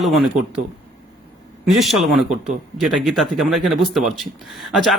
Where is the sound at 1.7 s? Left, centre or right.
Centre.